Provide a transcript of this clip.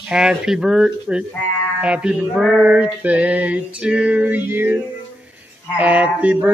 Happy birthday to you. Happy birthday.